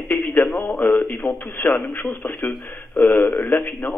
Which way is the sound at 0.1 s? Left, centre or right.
Left.